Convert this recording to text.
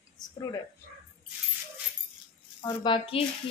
Screw driver. और बाकी।